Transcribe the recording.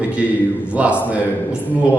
Який, власне, основав.